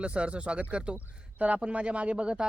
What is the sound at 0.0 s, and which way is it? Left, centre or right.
Speech, right.